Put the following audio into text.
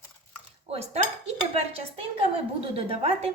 Ось так. І тепер частинками буду додавати.